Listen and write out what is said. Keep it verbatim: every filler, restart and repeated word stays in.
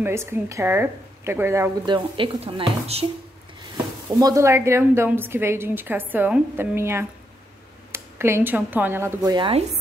Meu skincare, pra guardar algodão e cotonete. O modular grandão dos que veio de indicação, da minha cliente Antônia, lá do Goiás.